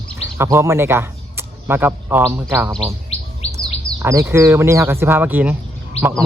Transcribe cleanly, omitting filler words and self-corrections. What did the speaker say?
ครับผม มื้อนี้กะมากับออมคือเก่าครับผม อันนี้คือมื้อนี้เฮากะสิพามากินหมาก